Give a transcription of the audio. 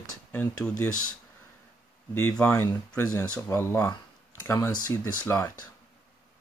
Into this divine presence of Allah. Come and see this light.